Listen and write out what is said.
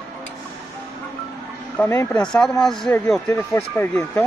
Tá meio imprensado, mas ergueu, teve força para erguer. Então.